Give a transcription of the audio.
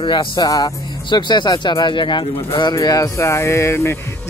Biasa. Sukses acaranya, Kang. Luar biasa ini.